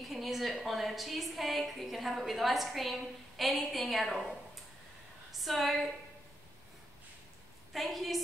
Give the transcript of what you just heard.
You can use it on a cheesecake, you can have it with ice cream, anything at all. So thank you.